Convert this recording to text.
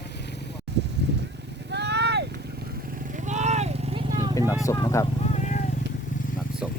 นี่เป็นหมากส้มนะครับ หมากส้ม